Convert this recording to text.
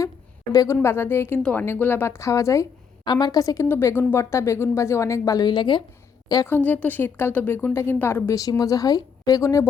বেগুন ভাজা দিয়ে কিন্তু অনেকগুলা ভাত খাওয়া যায়। আমার কাছে কিন্তু বেগুন ভর্তা, বেগুন ভাজি অনেক ভালোই লাগে। এখন যেহেতু শীতকাল, তো বেগুনটা কিন্তু আরও বেশি মজা হয়। বেগুনের।